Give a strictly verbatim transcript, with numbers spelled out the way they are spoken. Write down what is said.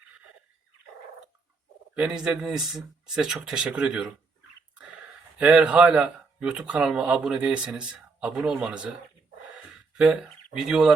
Beni izlediğiniz için size çok teşekkür ediyorum. Eğer hala YouTube kanalıma abone değilseniz abone olmanızı ve videolar